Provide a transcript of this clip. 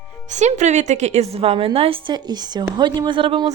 Всім привітики! І з вами Настя, і сьогодні ми зробимо.